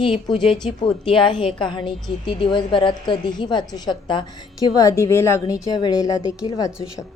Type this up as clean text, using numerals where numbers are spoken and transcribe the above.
ही पूजेची पोथी आहे कहाणीची, ती दिवसभरात कधीही वाचू शकता किंवा दिवे लागणीच्या वेळेला देखील वाचू शकता.